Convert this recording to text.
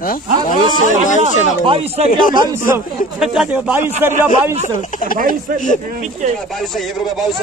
2200 रुपया, 2200, 2200 रुपया, 2200, 2200. 2201 रुपया, 2200.